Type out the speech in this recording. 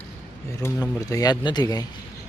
Room number તો યાદ નથી કાંઈ.